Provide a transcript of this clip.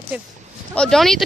Oh, don't eat the.